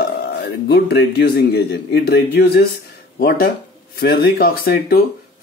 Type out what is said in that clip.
Good reducing agent. It reduces what? Ferric oxide to